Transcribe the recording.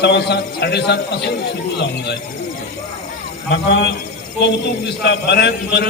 7:15, 7:30 पासून सुरू जावंक जाय. म्हाका कौतूक दिसता, बरेंच बरें.